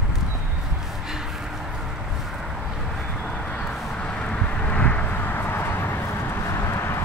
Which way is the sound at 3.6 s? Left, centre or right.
Centre.